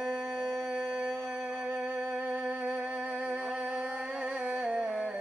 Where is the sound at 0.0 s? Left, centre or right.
Centre.